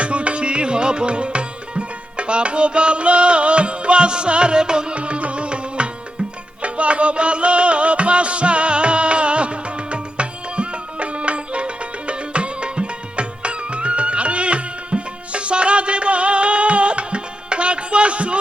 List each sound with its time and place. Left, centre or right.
0.0 s music: right
4.9 s music: right